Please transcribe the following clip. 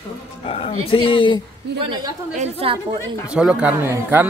Ah, sí. Mira, el sapo, el Solo carne, carne.